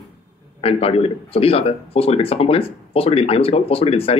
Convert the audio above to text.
and cardiolipin. So these are the phospholipid subcomponents: phosphatidyl inositol, phosphatidyl serine,